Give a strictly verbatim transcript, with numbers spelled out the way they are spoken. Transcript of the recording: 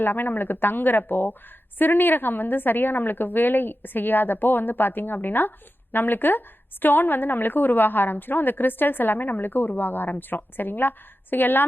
எல்லாமே நம்மளுக்கு தங்குறப்போ, சிறுநீரகம் வந்து சரியாக நம்மளுக்கு வேலை செய்யாதப்போ வந்து பார்த்தீங்க அப்படின்னா நம்மளுக்கு ஸ்டோன் வந்து நம்மளுக்கு உருவாக ஆரம்பிச்சிடும். அந்த கிறிஸ்டல்ஸ் எல்லாமே நம்மளுக்கு உருவாக ஆரம்பிச்சிடும். சரிங்களா? ஸோ எல்லாமே.